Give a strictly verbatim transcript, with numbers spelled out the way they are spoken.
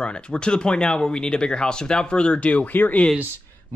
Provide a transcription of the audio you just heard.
On it. We're to the point now where we need a bigger house. So without further ado, here is